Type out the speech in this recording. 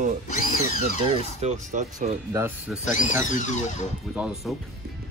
The dirt is still stuck, so that's the second pass we do with all the soap.